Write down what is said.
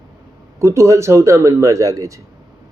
કુતૂહલ સૌના મનમાં જાગે છે.